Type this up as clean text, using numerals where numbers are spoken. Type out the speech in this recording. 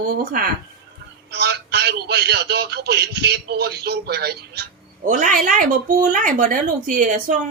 ค่ะ แต่ว่าถ่ายรูปไว้แล้ว แต่ว่าคือบ่เห็นเฟซปู่ว่าสิส่งไปให้นะ โอ้ ไลน์บ่ปู่ ไลน์บ่ เดี๋ยวลูกสิส่ง